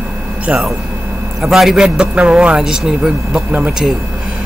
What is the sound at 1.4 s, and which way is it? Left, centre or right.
Speech, centre.